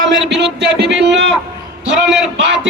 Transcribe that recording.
বিরুদ্ধে বিভিন্ন ধরনের বাতিল।